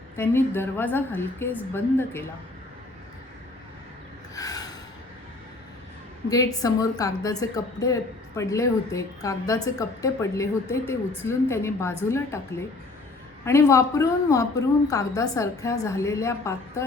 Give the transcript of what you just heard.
त्यांनी दरवाजा हलकेच बंद केला. गेटसमोर कागदाचे कपडे पडले होते. ते उचलून त्यांनी बाजूला टाकले आणि वापरून वापरून कागदासारख्या झालेल्या पातळ.